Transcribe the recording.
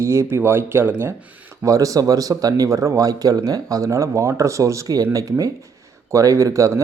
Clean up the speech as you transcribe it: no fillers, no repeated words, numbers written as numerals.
VIP வாய்க்காலுங்க. வருஷம் வருஷம் தண்ணி வர்ற வாய்க்காலுங்க. அதனால் வாட்டர் சோர்ஸ்க்கு என்றைக்குமே குறைவு இருக்காதுங்க.